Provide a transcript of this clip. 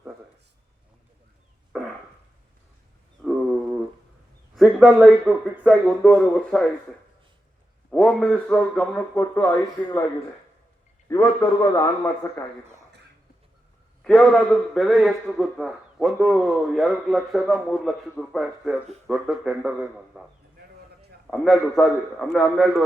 Signal light fix ಆಗಿ 1.5 ವರ್ಷ ಐತೆ. ಹೋಮ್ ಮಿನಿಸ್ಟರ್ ಅವ್ರ ಗಮನಕ್ಕೆ ಕೊಟ್ಟು 5 ತಿಂಗಳಾಗಿದೆ, ಇವತ್ತವರೆಗೂ ಅದು ಆನ್ ಮಾಡ್ಸಕ್ಕಾಗಿಲ್ಲ. ಕೇವಲ ಅದ್ರ ಬೆಲೆ ಎಷ್ಟು ಗೊತ್ತಾ? ಒಂದು 2 ಲಕ್ಷನ 3 ಲಕ್ಷದ ರೂಪಾಯಿ ಅಷ್ಟೇ. ಅದು ದೊಡ್ಡ ಟೆಂಡರ್ ಏನಲ್ಲ. 12, ಸಾರಿ, 12.